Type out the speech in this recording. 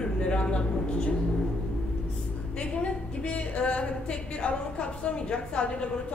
Ürünleri anlatmak için. Dediğimiz gibi hani tek bir alanı kapsamayacak, sadece laboratuvar.